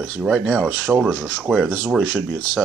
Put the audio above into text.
See, right now his shoulders are square. This is where he should be at